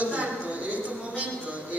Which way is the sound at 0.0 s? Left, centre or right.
Right.